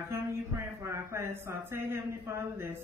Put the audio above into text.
I come to you praying for our class Saute, Heavenly Father, that's